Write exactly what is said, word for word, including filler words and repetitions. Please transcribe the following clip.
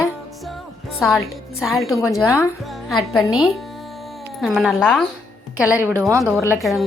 Salt சால்ட்டும் கொஞ்சம் add பண்ணி நம்ம நல்லா கிளறி விடுவோம் அந்த உருளைக்கிழங்கு.